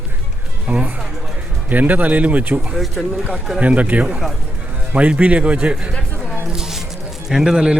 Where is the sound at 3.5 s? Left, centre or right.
Right.